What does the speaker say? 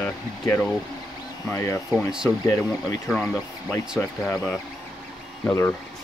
Ghetto. My phone is so dead it won't let me turn on the lights, so I have to have another.